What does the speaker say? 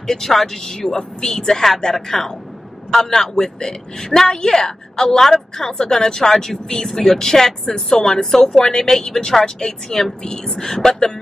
It charges you a fee to have that account. I'm not with it. Now, yeah, a lot of accounts are going to charge you fees for your checks and so on and so forth, and they may even charge ATM fees. But the